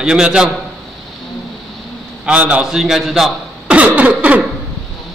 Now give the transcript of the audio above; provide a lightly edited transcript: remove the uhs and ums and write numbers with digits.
有没有这样？啊，老师应该知道。